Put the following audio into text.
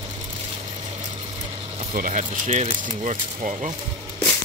I thought I had to share. This thing works quite well.